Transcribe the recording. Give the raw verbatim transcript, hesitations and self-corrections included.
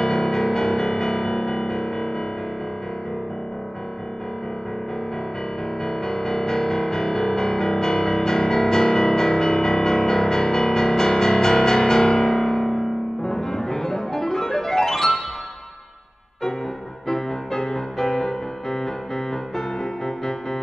(no speech)